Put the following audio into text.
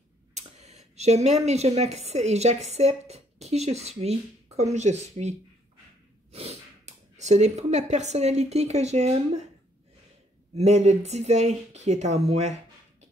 Je m'aime et j'accepte qui je suis comme je suis. Ce n'est pas ma personnalité que j'aime, mais le divin qui est en moi.